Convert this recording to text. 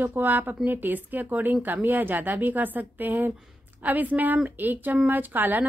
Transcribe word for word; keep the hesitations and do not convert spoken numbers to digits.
को आप अपने टेस्ट के अकॉर्डिंग कम या ज़्यादा भी कर सकते हैं। अब इसमें हम एक चम्मच काला नमक।